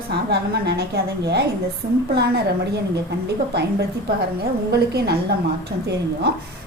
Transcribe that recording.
சாதாரணமாக நினைக்காதீங்க. இந்த சிம்பிளான ரெமடியை நீங்கள் கண்டிப்பாக பயன்படுத்தி பாருங்கள், உங்களுக்கே நல்ல மாற்றம் தெரியும்.